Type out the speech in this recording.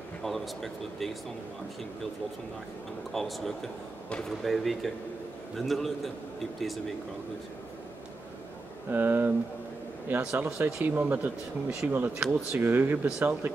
Alle respect voor de tegenstander, maar het ging heel vlot vandaag en ook alles lukte. Wat de voorbije weken minder lukte, liep deze week wel goed. Ja, zelf zijt je iemand met misschien wel het grootste geheugen bij Celtic.